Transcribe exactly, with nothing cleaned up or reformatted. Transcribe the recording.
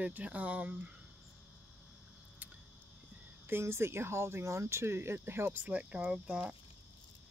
Um, things that you're holding on to, it helps let go of that.